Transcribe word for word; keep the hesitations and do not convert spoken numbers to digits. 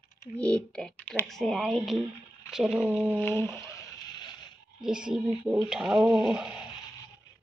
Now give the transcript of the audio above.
ये ट्रक से आएगी। चलो जे सी बी को उठाओ।